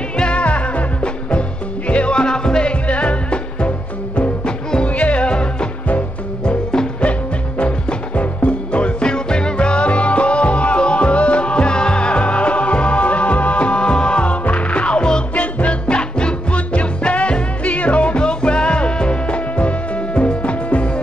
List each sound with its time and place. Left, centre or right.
0.2 s music: left
2.9 s music: left
4.8 s music: left; by 6.9 s centre
7.0 s music: left
15.3 s music: left